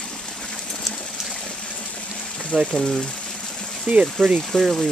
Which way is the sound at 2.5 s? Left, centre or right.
Centre.